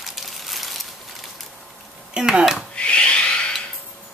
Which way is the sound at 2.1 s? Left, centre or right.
Centre.